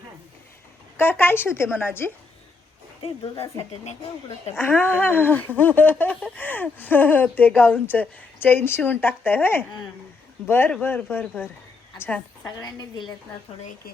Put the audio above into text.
काय शिवते मनाजी? ते दुधासाठी नाही का उघडं? हा, ते गाऊनचं चैन शिवून टाकताय होय? बर बर बर बर, छान. सगळ्यांनी दिलेत ना थोडे एक.